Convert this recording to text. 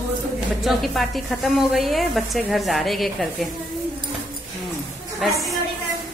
बच्चों की पार्टी खत्म हो गई है, बच्चे घर जा रहे हैं करके। बस।